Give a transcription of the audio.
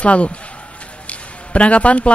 Lalu. Penangkapan